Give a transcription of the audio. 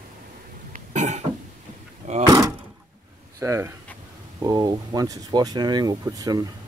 So, well, once it's washed and everything, we'll put some